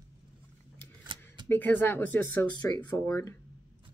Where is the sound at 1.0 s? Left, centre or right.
Centre.